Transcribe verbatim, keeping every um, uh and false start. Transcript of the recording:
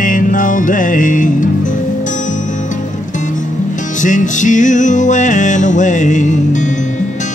All day since you went away.